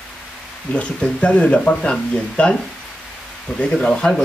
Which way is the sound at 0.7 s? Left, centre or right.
Centre.